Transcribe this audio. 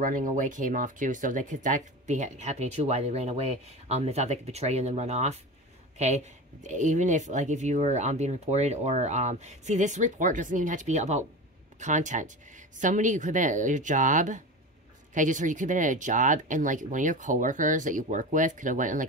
Running away came off too, so that could be happening too, why they ran away. They thought they could betray you and then run off. Okay, even if, like, if you were being reported or, see, this report doesn't even have to be about content. Somebody could have been at your job. Okay, I just heard you could have been at a job and, like, one of your coworkers that you work with could have went and, like,